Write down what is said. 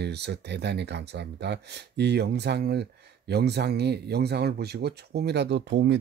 주셔서 대단히 감사합니다. 이 영상을 보시고 조금이라도 도움이